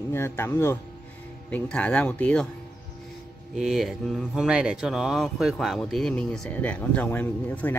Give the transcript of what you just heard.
Tắm rồi, mình cũng thả ra một tí rồi. Thì hôm nay để cho nó khuây khỏa một tí thì mình sẽ để con rồng này mình sẽ phơi nắng.